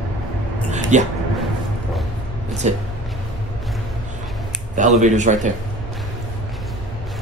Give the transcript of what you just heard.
Yeah. That's it. The elevator's right there.